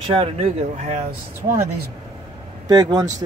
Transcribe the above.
Chattanooga has. It's one of these big ones.